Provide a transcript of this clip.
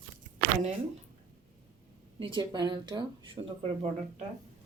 Panel, নিচের প্যানেলটা সুন্দর করে বর্ডারটা।